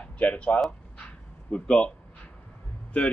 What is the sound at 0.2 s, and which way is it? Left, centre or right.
Speech, left.